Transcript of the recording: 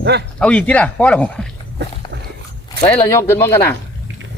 เอาอีกทีละพอแล้ว ใส่ละยกขึ้นมั้งกันนะ